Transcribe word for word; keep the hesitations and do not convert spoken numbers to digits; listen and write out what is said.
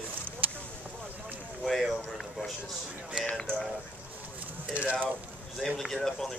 Way over in the bushes, and uh, hit it out. Was able to get it up on the